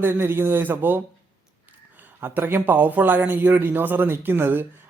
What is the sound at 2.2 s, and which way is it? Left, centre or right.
A man's voice, right.